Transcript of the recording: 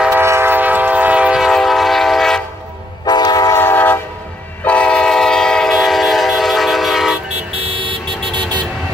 (no speech)